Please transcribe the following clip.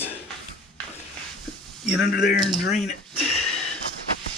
Get under there and drain it.